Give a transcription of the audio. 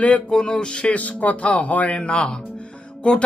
কোনো শেষ কথা হয় না। কোটা।